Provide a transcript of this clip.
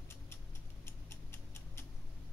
(no speech)